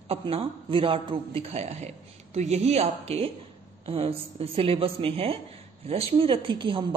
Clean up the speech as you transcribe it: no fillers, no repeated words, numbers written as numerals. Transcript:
अपना विराट रूप दिखाया है। तो यही आपके सिलेबस में है। रश्मिरथी की हम।